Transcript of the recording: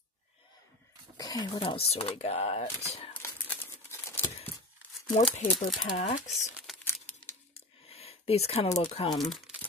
Okay, what else do we got? More paper packs. These kind of look